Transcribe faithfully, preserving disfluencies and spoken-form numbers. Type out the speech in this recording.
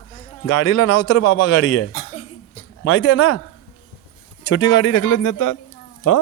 गाडीला नाव तर बाबा गाडी आहे, माहिती आहे ना? छोटी गाडी ढकलत नेतात. हां.